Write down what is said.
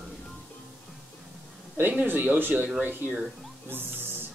I think there's a Yoshi like right here. Zzz.